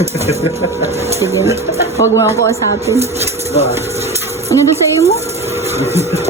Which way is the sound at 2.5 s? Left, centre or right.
Centre.